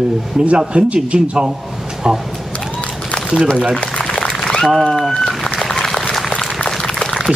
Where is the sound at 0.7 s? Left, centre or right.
Right.